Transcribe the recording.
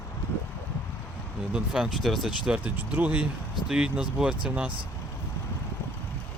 Донфен 404 другий стоїть на зборці в нас.